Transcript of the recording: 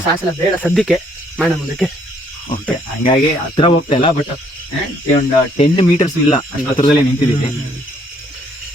ಸಾಹಸ ಬೇಡ ಸದ್ಯಕ್ಕೆ, ಮಾಡೋಣ ಮುಂದಕ್ಕೆ. ಓಕೆ, ಹಂಗಾಗಿ ಹತ್ರ ಹೋಗ್ತಾ ಇಲ್ಲ, ಬಟ್ ಒಂದು 10 ಮೀಟರ್ಸ್ ಇಲ್ಲ, ಅಷ್ಟು ಹತ್ರದಲ್ಲೇ ನಿಂತಿದ್ದೀವಿ.